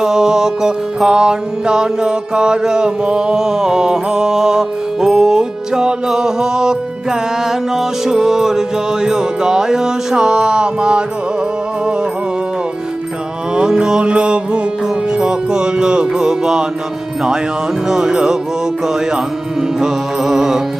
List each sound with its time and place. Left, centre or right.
0.0 s music: centre
13.6 s mantra: centre
15.1 s music: centre
17.8 s music: centre
19.8 s music: centre